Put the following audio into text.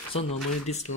So normally this